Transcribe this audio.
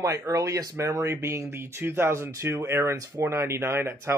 My earliest memory being the 2002 Aaron's 499 at